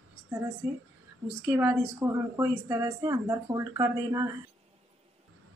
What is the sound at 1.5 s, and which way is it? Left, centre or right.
Speech, centre.